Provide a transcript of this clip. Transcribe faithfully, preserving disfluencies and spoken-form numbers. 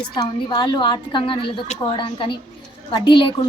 ఉంది. వాళ్ళు ఆర్థికంగా నిలదొక్కుకోవడానికని వడ్డీ లేకుండా.